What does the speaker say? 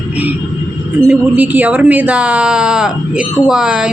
నీకు ఎవరి మీద ఎక్కువ?